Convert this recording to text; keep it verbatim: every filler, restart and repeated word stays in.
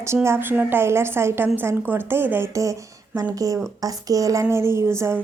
Searching ఆప్షన్లో tailors items అని కొడితే ఇదైతే మనకి ఆ స్కేల్ అనేది యూజ్ అవుతుంది.